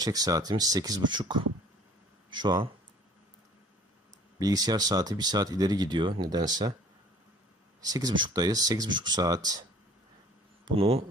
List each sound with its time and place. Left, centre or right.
0.0 s speech: centre
4.4 s speech: centre
7.8 s speech: centre
10.6 s speech: right